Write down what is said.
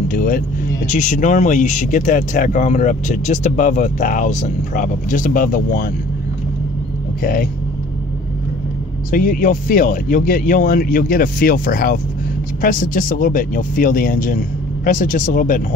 Do it. Yeah. But you should normally, you should get that tachometer up to just above 1,000, probably just above the 1. Okay. So you'll feel it. You'll get a feel for how. Press it just a little bit and you'll feel the engine. Press it just a little bit and hold.